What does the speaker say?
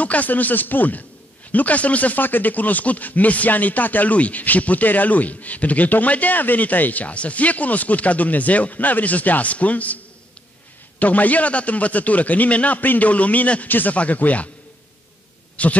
Nu ca să nu se spună, nu ca să nu se facă de cunoscut mesianitatea lui și puterea lui. Pentru că el tocmai de-aia a venit aici, să fie cunoscut ca Dumnezeu, n-a venit să stea ascuns. Tocmai el a dat învățătură că nimeni n-aprinde o lumină, ce să facă cu ea? Să o